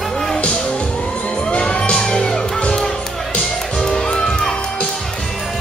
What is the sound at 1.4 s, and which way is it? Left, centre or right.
Music, left.